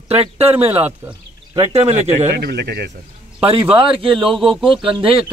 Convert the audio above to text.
Tractor में लाद कर, ट्रैक्टर में लेके गए, ट्रैक्टर में लेके गए सर। परिवार के लोगों को कंधे।